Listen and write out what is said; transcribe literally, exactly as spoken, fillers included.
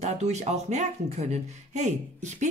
Dadurch auch merken können, hey, ich bin